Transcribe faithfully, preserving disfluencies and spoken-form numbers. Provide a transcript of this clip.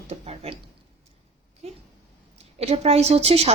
করতে পারবেন। এটার প্রাইস হচ্ছে।